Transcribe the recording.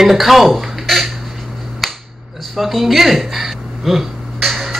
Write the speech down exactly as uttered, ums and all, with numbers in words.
Nicole, let's fucking get it. Mm.